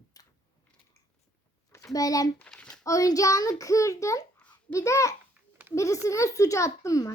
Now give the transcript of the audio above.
Böyle oyuncağını kırdın. Bir de birisine suç attın mı?